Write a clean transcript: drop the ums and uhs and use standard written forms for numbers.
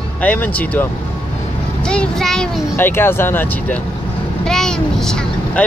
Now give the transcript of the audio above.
ئەی من چی تۆم؟ تۆش برای منی. ئەی کا زانا چیتە؟ برای منیشە. ئەی.